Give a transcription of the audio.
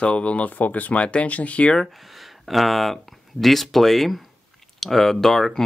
So I will not focus my attention here. Display, dark.